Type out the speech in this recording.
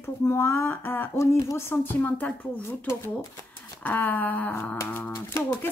Pour moi, au niveau sentimental pour vous, Taureau. Taureau, qu'est-ce